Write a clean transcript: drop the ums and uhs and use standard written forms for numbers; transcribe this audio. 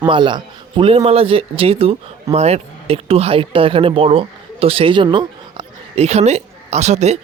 মালা। ফুলের মালা যেহেতু মায়ের একটু হাইটটা এখানে বড়, তো সেই জন্য এখানে আসাতে।